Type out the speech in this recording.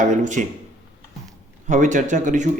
આવેલું છે. હવે ચર્ચા કરીશું.